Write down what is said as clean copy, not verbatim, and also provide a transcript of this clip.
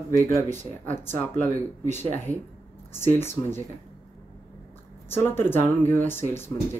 वेगळा विषय. आजचा आपला विषय आहे सेल्स म्हणजे काय. चला तर जाणून घेऊया सेल्स म्हणजे.